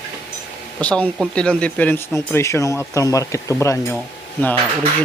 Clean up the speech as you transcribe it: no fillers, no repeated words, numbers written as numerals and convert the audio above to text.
Basta kung konti lang difference ng presyo ng aftermarket to brand new na original.